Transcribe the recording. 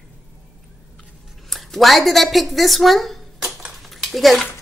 Why did I pick this one? Because